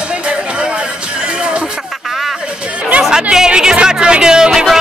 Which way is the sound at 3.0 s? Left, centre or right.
Centre.